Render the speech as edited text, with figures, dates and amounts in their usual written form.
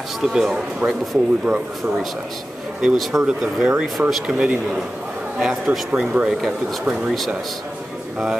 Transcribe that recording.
The bill right before we broke for recess. It was heard at the very first committee meeting after spring break, after the spring recess.